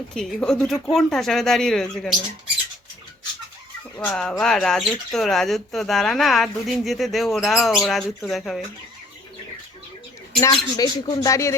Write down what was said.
কি ও দুটো কোন ঠাসা হয়ে দাঁড়িয়ে রয়েছে কেন? বাবা, রাজত্ব রাজত্ব, দাঁড়া না, আর দুদিন যেতে দে, ওরাও রাজত্ব দেখাবে। না, বেশিক্ষণ দাঁড়িয়ে।